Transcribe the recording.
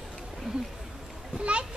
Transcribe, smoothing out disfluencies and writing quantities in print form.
Vielleicht.